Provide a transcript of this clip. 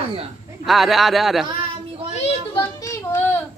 Ada, ada, ada. Itu Bang Timo.